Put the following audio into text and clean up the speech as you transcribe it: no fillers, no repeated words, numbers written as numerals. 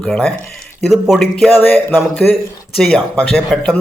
കൊടുക്കുകയാണേ. ഇത് പൊടിക്കാതെ നമുക്ക് ചെയ്യാം, പക്ഷേ പെട്ടെന്ന്.